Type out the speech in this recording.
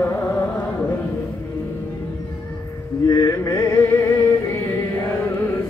ये मेरी।